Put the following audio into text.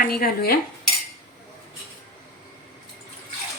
पाणी घालूया.